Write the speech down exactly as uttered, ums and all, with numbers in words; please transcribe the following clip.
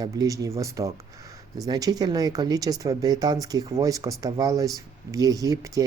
Ближний Восток. Значительное количество британских войск оставалось в Египте.